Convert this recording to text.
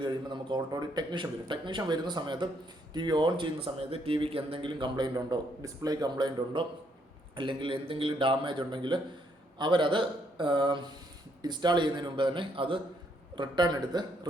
കഴിയുമ്പോൾ നമുക്ക് already technician വരും. ടെക്നീഷ്യൻ വരുന്ന സമയത്ത് TV on ചെയ്യുന്ന സമയത്ത് ടിവിക്ക് എന്തെങ്കിലും കംപ്ലൈൻറ്റ് ഉണ്ടോ, ഡിസ്പ്ലേ കംപ്ലൈൻറ്റ് ഉണ്ടോ, അല്ലെങ്കിൽ എന്തെങ്കിലും ഡാമേജ് ഉണ്ടെങ്കിൽ അവരത് ഇൻസ്റ്റാൾ ചെയ്യുന്നതിന് മുമ്പ് തന്നെ അത് റിട്ടേൺ എടുത്ത്.